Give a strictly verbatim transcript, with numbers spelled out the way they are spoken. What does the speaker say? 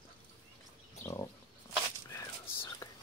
Oh. Sucker.